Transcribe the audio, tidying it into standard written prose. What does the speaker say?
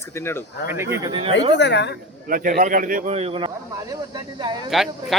తిన్నాడు. రైతు కదా. ₹1,00,000 కడితే.